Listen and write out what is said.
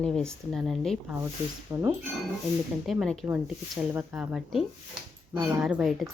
వేస్తున్నానండి, పావు tea spoon. ఎందుకంటే మనకి ఒంటికి చలవ కాబట్టి. మా వారు బయట.